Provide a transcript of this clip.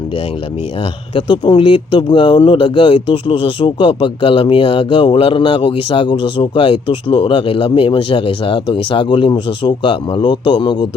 Di ang lamia. Katupong litob nga unod agaw, ituslo sa suka pagkalamia agaw. Wala ra na ako gisagol sa suka, ituslo ra kay lami man siya kay sa atong isagol nimo sa suka, maluto man gud.